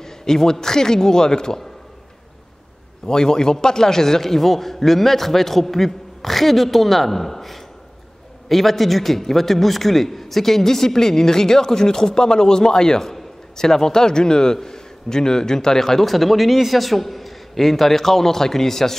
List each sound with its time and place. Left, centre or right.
0.0 s a man's voice: centre
3.1 s a man's voice: left